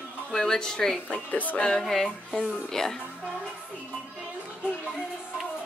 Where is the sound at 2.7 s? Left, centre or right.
Centre.